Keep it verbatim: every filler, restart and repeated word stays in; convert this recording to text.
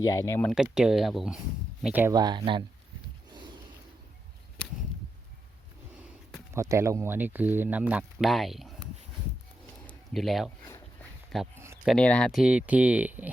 หญ่ๆเนี่ยมันก็เจอครับผม ไม่ใช่ว่านั่น เพราะแต่ละหัวนี่คือน้ำหนักได้ อยู่แล้ว ครับ ก็นี่นะฮะที่ที่